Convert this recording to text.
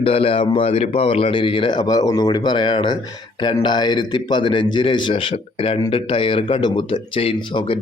അല്ലേ, അമ്മാതിരി പവറിലാണ് ഇരിക്കുന്നത്. അപ്പോൾ ഒന്നുകൂടി പറയാണ്, 2015 രജിസ്ട്രേഷൻ, രണ്ട് ടയർ കടുമുത്ത്, ചെയിൻ സോക്കറ്റ്.